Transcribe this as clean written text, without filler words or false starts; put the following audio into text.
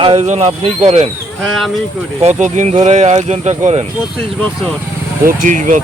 আয়োজন আপনিই করেন? হ্যাঁ, আমিই করি। কতদিন ধরে এই আয়োজনটা করেন? 25 বছর। 25 বছর।